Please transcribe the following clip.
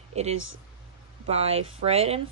It is by Fred and